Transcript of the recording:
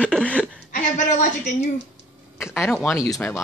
I have better logic than you. Because I don't want to use my logic.